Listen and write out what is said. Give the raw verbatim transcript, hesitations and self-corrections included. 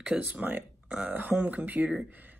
'cause my, uh, home computer